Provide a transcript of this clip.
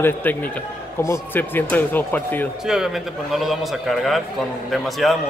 Técnica. ¿Cómo se sienten esos partidos? Sí, obviamente pues no los vamos a cargar con demasiada.